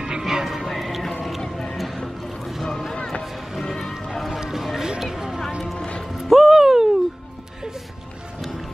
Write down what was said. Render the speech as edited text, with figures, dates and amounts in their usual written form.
Woo!